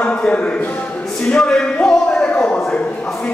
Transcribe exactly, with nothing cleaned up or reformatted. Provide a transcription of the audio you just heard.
Al re. Il Signore muove le cose affinché